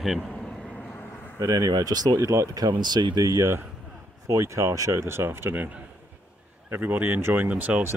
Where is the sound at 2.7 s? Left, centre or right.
Right.